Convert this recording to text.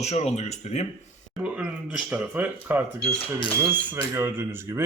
Çalışıyor, onu da göstereyim. Bu ürünün dış tarafı, kartı gösteriyoruz ve gördüğünüz gibi.